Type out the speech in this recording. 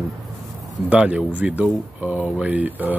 Dalje u videu, ovaj,